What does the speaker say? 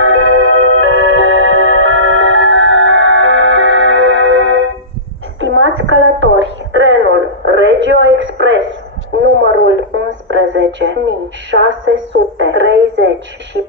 Stimați călători, trenul Regio Express numărul 11630.